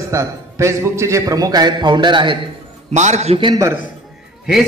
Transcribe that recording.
असतात. फेसबुकचे जे प्रमुख आहेत, फाउंडर आहेत, मार्क झुकेनबर्ग, हे.